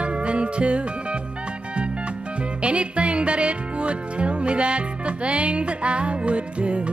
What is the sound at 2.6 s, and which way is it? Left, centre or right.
Music, right.